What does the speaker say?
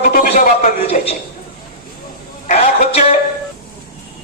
দুটো বিষয় বার্তা দিতে চাইছি। এক হচ্ছে।